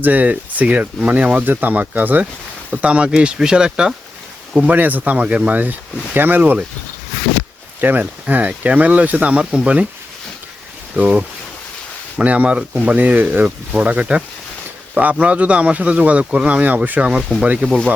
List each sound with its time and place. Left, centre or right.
0.0 s speech: right
2.6 s speech: centre
4.5 s speech: right
7.8 s speech: right
9.3 s speech: centre
10.9 s speech: centre